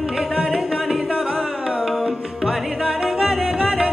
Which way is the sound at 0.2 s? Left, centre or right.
Centre.